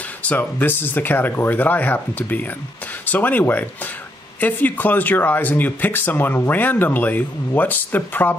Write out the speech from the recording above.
So this is the category that I happen to be in. So anyway, if you closed your eyes and you pick someone randomly, what's the